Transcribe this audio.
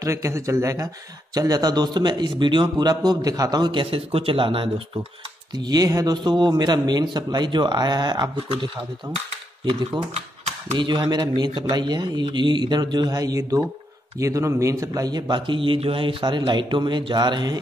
कैसे चल जाएगा, चल जाता है दोस्तों। मैं इस वीडियो में पूरा आपको दिखाता हूँ कैसे इसको चलाना है दोस्तों। तो ये है दोस्तों वो मेरा मेन सप्लाई जो आया है, आपको दिखा देता हूँ। ये देखो, ये जो है मेरा मेन सप्लाई है, ये इधर जो है ये दोनों मेन सप्लाई है। बाकी ये जो है ये सारे लाइटों में जा रहे हैं।